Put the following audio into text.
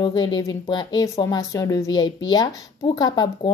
Rele vin pran enfòmasyon de VIP a pou kapab.